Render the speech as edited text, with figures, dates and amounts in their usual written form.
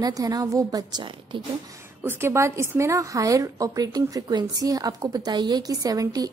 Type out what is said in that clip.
है ना वो बच जाए, ठीक है। उसके बाद इसमें ना higher operating frequency आपको पता ही है कि 70।